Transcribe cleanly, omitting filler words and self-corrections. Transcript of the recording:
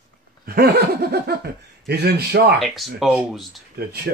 He's in shock. Exposed.